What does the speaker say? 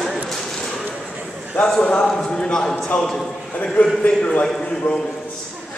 That's what happens when you're not intelligent and a good thinker like we Romans.